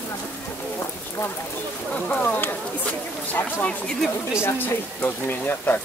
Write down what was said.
To zmienia, tak.